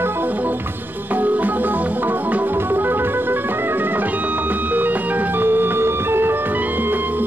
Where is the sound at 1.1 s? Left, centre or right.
Right.